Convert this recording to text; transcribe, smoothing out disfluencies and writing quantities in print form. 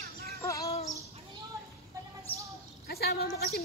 Oo. Kasama mo kasi.